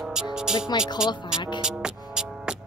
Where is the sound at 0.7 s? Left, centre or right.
Left.